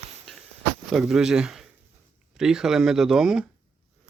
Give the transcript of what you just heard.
Так, друзі, приїхали ми додому.